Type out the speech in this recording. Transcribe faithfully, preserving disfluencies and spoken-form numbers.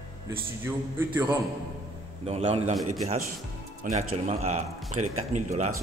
Le studio Ethereum. Donc là, on est dans le E T H. On est actuellement à près de quatre mille dollars.